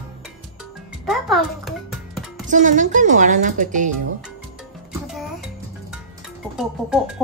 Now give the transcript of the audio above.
パパも。そんな何回も割らなくていいよ。これ。ここ、ここ。